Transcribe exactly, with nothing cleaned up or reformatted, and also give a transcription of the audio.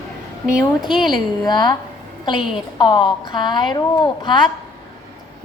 นิ้วที่เหลือกรีดออกคล้ายรูปพัด